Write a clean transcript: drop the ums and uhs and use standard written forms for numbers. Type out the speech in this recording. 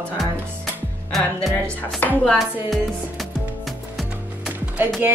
Times. Then I just have sunglasses. Again,